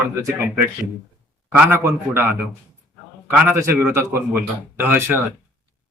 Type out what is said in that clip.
त्याची कंप्लेंट केली का? ना कोण पुढं आलं का? ना त्याच्या विरोधात कोण बोललं? दहशत.